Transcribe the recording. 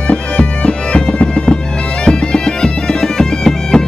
(no speech)